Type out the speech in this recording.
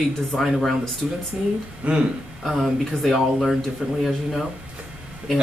Design around the students' need, because they all learn differently, as you know.